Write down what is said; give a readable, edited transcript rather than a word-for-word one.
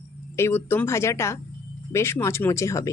এই উত্তম ভাজাটা বেশ মচমচে হবে।